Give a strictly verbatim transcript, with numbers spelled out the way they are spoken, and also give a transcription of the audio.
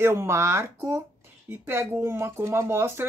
Eu marco e pego uma como amostra.